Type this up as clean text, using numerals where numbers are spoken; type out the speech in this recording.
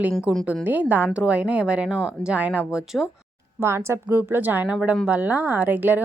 Link ఉంటుంది, దాని through అయినా ఎవరైనా జాయిన్ అవ్వచ్చు. వాట్సాప్ గ్రూప్లో జాయిన్ అవ్వడం వల్ల రెగ్యులర్గా.